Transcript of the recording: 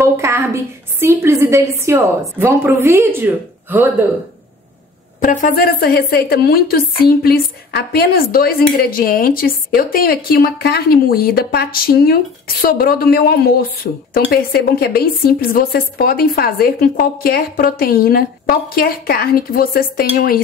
Low carb, simples e deliciosa. Vamos pro vídeo? Rodou! Para fazer essa receita muito simples, apenas dois ingredientes. Eu tenho aqui uma carne moída, patinho, que sobrou do meu almoço. Então percebam que é bem simples, vocês podem fazer com qualquer proteína, qualquer carne que vocês tenham aí.